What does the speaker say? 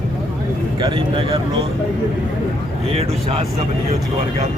కరీంనగర్లో 7 శాసనసభ నియోజకవర్గాల్లో.